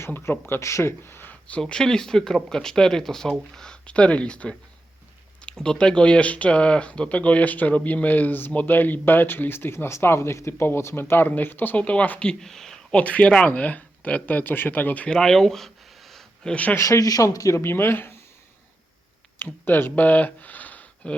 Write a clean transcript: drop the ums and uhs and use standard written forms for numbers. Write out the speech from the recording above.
.3 są 3 listwy, .4 to są 4 listwy. Do tego jeszcze robimy z modeli B, czyli z tych nastawnych, typowo cmentarnych. To są te ławki otwierane, te co się tak otwierają. 60 robimy. Też B.